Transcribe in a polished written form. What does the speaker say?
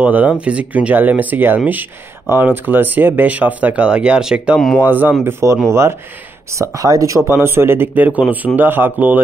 Odadan fizik güncellemesi gelmiş. Arnold Classic'e 5 hafta kala. Gerçekten muazzam bir formu var. Haydi Choopan'ın söyledikleri konusunda haklı.